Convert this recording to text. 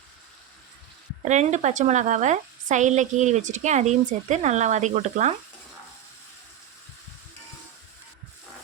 2 பச்சை மிளகாவை சைடில் கீறி வச்சுருக்கேன், அதையும் சேர்த்து நல்லா வதக்கி விட்டுக்கலாம்.